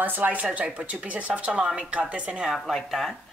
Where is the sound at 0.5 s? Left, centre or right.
Right.